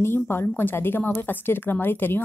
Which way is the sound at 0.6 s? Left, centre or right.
Left.